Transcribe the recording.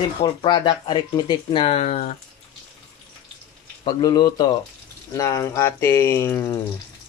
Simple product arithmetic na pagluluto ng ating.